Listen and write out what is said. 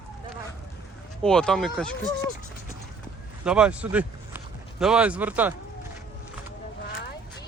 Давай. О, там і качки. Давай сюди. Давай, звертай. Давай.